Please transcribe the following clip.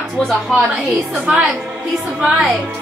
Was a hard hit. He survived. He survived.